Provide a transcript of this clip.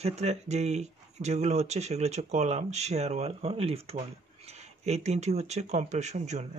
ক্ষেত্রে যেগুলো হচ্ছে সেগুলো হচ্ছে কলাম, শেয়ার ওয়াল ও লিফট ওয়াল। এই তিনটি হচ্ছে কম্প্রেশন জোন।